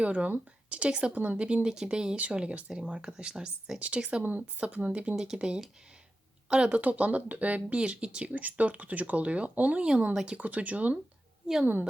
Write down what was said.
Çiçek sapının dibindeki değil, şöyle göstereyim arkadaşlar size. Çiçek sapının dibindeki değil. Arada toplamda 1, 2, 3, 4 kutucuk oluyor. Onun yanındaki kutucuğun yanında.